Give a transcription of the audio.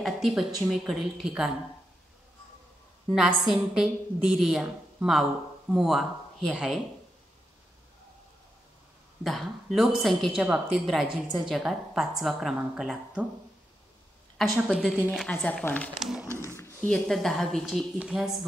अतिपश्चिमेकडील ठिकाण नासेंटे दिरिया मोआ हे आहे. 10. लोकसंख्येच्या बाबतीत ब्राझीलचा जगात 5वा क्रमांक लागतो. अशा पद्धतीने आज आपण इयत्ता 10वीची इतिहास.